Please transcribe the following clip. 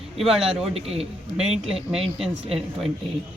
ఇవాళ రోడ్డుకి మెయింటెనెన్స్ లేనటువంటి.